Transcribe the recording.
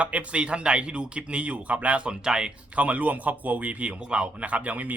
FC ท่านใดที่ดูคลิปนี้อยู่ครับและสนใจเข้ามาร่วมครอบครัว VIP ของพวกเรานะครับยังไม่มี